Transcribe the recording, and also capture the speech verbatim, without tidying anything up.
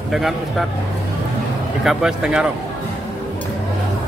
Dengan Ustadz Ikabas Tenggarong.